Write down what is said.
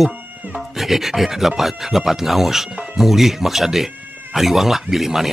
Lepat lepat ngaos mulih maksad deh. Hariwang lah bilih maneh.